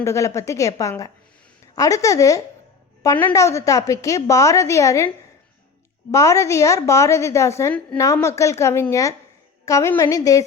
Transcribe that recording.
பற்றி கேட்பாங்க. அடுத்தது 12வது டாபிக்கு பாரதியார், பாரதிதாசன், நாமக்கல் கவிஞர், கவிமணி.